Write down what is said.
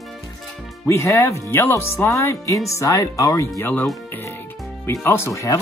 We have yellow slime inside our yellow egg. We also have